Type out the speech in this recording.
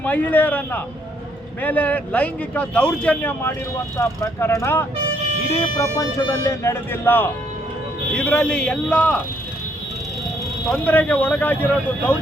ಮಹಿಳೆಯರನ್ನ ಮೇಲೆ ಲೈಂಗಿಕ ದೌರ್ಜನ್ಯ ಮಾಡಿರುವಂತಹ ಪ್ರಕರಣ ಇಡೀ ಪ್ರಪಂಚದಲ್ಲೇ ನಡೆದಿಲ್ಲ. ಇದರಲ್ಲಿ ಎಲ್ಲ ತೊಂದರೆಗೆ ಒಳಗಾಗಿರೋದು.